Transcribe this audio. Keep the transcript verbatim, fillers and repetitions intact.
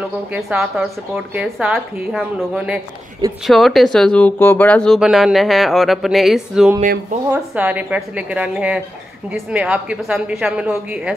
लोगों के साथ और सपोर्ट के साथ ही हम लोगों ने इस छोटे से ज़ू को बड़ा ज़ू बनाना है और अपने इस ज़ू में बहुत सारे पेट्स लेकर आने हैं, जिसमें आपकी पसंद भी शामिल होगी।